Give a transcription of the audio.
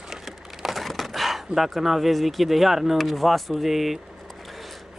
Dacă n-aveți lichid de iarnă în vasul de